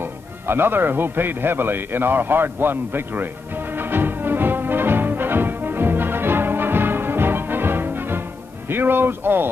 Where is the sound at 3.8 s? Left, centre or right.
Right.